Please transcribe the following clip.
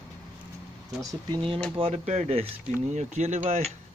Então esse pininho não pode perder. Esse pininho aqui ele vai.